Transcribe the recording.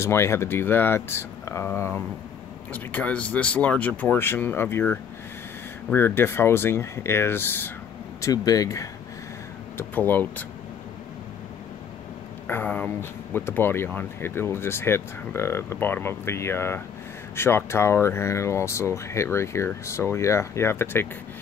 Why you had to do that is because this larger portion of your rear diff housing is too big to pull out with the body on. It'll just hit the bottom of the shock tower, and it'll also hit right here. So yeah, you have to take